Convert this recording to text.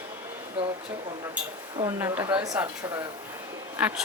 এটা হচ্ছে ওড়নাটা। ওড়নাটা। প্রাইস 800 টাকা। 800।